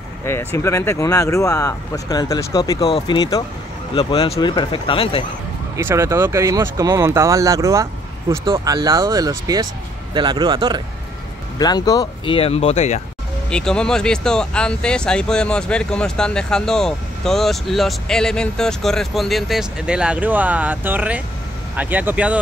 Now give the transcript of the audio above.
Simplemente con una grúa, pues con el telescópico finito, lo pueden subir perfectamente. Y sobre todo que vimos cómo montaban la grúa justo al lado de los pies de la grúa torre. Blanco y en botella. Y como hemos visto antes, ahí podemos ver cómo están dejando todos los elementos correspondientes de la grúa torre. Aquí acopiados.